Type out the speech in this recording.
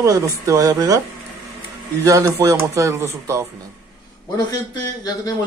Para que no se te vaya a pegar. Y ya les voy a mostrar el resultado final. Bueno, gente, ya tenemos